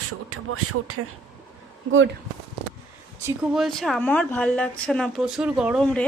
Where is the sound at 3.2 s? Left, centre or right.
Centre.